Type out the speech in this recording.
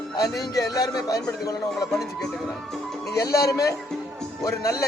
நீங்க எல்லாருமே பயன்படுத்திக் கொள்ளணும். உங்களை பணிஞ்சு கேட்டுக்கிறேன். நீங்க எல்லாருமே ஒரு நல்ல